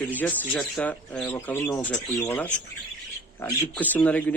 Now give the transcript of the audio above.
Edeceğiz. Sıcakta bakalım ne olacak bu yuvalar. Yani dip kısımlara güneş.